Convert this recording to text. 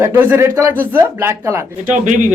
একটা হচ্ছে red colour, একটা হচ্ছে ব্ল্যাক কালার। এটাও বেবি।